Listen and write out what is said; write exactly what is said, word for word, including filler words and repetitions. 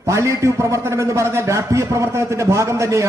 Palliative പ്രവർത്തനം എന്ന് പറഞ്ഞാൽ രാഷ്ട്രീയ പ്രവർത്തനത്തിന്റെ ഭാഗം തന്നെയാണ്.